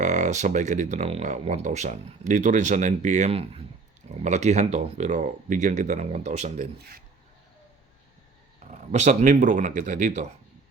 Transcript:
Sabay ka dito ng 1,000. Dito rin sa 9 p.m., malakihan to, pero bigyan kita ng 1,000 din. Basta't membro na kita dito.